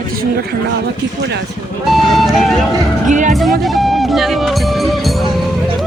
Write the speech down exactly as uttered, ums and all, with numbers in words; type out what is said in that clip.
এত সুন্দর ঠান্ডা হাওয়া কি করে আছে গিরিরাজের মধ্যে তো।